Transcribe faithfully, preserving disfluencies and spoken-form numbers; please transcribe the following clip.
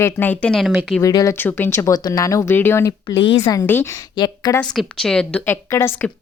అయితే నేను మీకు ఈ వీడియోలో చూపించబోతున్నాను. వీడియోని ప్లీజ్ అండి ఎక్కడ స్కిప్ చేయొద్దు, ఎక్కడ స్కిప్.